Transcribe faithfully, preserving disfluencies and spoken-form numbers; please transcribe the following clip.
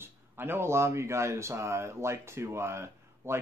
I know a lot of you guys uh, like to uh, like.